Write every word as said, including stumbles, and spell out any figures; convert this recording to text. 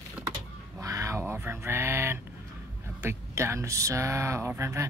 Wow, all friend friend. A big dinosaur, all friend friend.